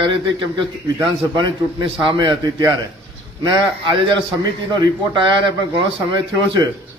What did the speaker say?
હતી, કેમ કે વિધાનસભાની ચૂંટણી સામે હતી ત્યારે. ને આજે જ્યારે સમિતિનો રિપોર્ટ આવ્યા ને પણ ઘણો સમય થયો છે.